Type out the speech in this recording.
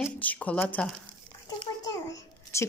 Çikolata.